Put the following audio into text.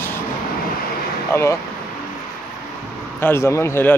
Ama her zaman helal.